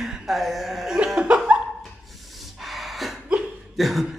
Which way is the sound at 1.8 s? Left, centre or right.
Centre.